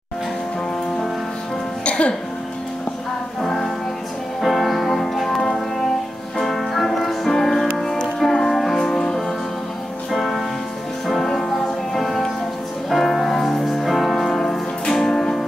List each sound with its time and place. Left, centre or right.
1.9 s music: left
3.4 s music: centre